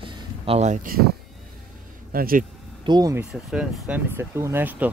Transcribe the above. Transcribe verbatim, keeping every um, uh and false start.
Ali ajde. Znači, tu mi se sve, sve mi se tu nešto.